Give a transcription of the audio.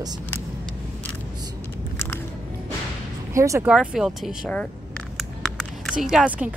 Here's a Garfield t-shirt. So you guys can